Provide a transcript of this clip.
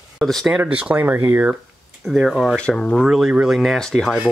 So the standard disclaimer here, there are some really, really nasty high